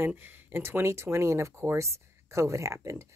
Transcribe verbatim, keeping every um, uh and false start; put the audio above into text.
In twenty twenty, and of course, COVID happened.